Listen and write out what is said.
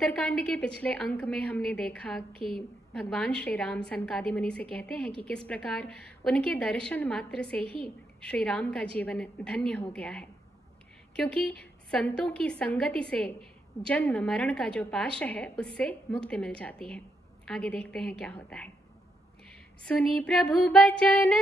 उत्तरकांड के पिछले अंक में हमने देखा कि भगवान श्री राम सनकादि मुनि से कहते हैं कि किस प्रकार उनके दर्शन मात्र से ही श्री राम का जीवन धन्य हो गया है, क्योंकि संतों की संगति से जन्म मरण का जो पाश है उससे मुक्ति मिल जाती है। आगे देखते हैं क्या होता है। सुनी प्रभु बचन।